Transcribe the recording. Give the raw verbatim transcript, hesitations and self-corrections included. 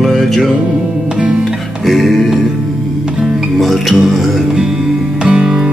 Legend in my time.